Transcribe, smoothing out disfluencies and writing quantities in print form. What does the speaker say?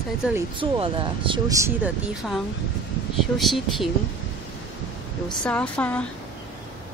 在这里坐的休息的地方，休息亭，有沙发。